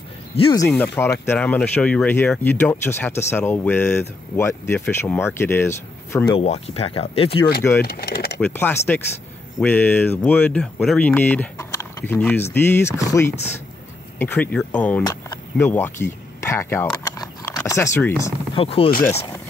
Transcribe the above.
Using the product that I'm gonna show you right here, you don't just have to settle with what the official market is for Milwaukee Packout. If you're good with plastics, with wood, whatever you need, you can use these cleats and create your own Milwaukee Packout accessories. How cool is this?